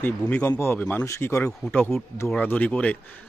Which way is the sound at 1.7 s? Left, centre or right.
Left.